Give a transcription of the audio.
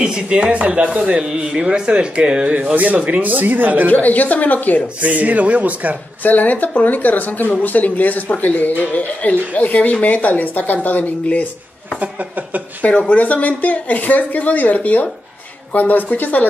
Y si tienes el dato del libro este del que odia a los gringos. Sí, yo también lo quiero. Sí, lo voy a buscar. O sea, la neta, por la única razón que me gusta el inglés es porque el heavy metal está cantado en inglés. Pero curiosamente, ¿sabes qué es lo divertido? Cuando escuchas a las